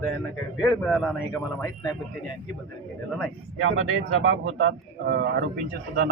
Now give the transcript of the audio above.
यांना काही वेळ मिळाला नाही का मला माहीत नाही, पण त्यांनी आणखी बदल केलेला नाही. यामध्ये जबाब होतात आरोपींचे सुद्धा.